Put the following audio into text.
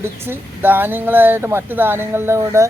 പൊടിച്ച് ധാന്യങ്ങളായിട്ട് മറ്റ് ധാന്യങ്ങളുടെ കൂടെ.